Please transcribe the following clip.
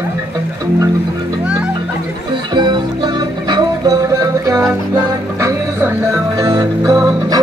'Cause girls like you run around with guys like me till sundown when I come.